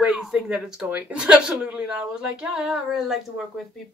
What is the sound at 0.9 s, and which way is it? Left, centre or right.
Speech, right.